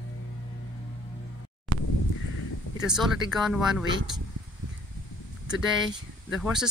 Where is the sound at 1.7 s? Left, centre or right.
Right.